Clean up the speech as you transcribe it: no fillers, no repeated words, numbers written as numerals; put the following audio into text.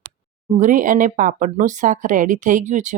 ડુંગળી અને પાપડનું શાક રેડી થઈ ગયું છે.